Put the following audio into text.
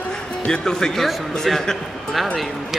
¿Y esto seguía? Entonces un día, claro, y un día.